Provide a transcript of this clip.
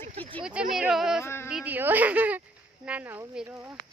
ऊ चाहिँ मेरो दिदी हो, नाना हो मेरो।